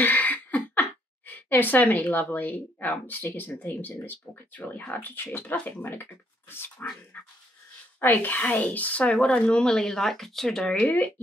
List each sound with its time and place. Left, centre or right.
0.0 s a sound: left
3.3 s speech: left
6.5 s dog: left
8.0 s speech: left